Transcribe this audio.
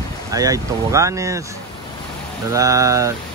Ahí hay toboganes, ¿verdad?